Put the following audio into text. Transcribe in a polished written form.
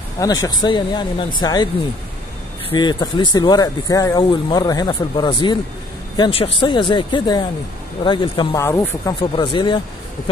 أنا شخصيا يعني من ساعدني في تخليص الورق بتاعي أول مرة هنا في البرازيل كان شخصية زي كده، يعني راجل كان معروف وكان في برازيليا.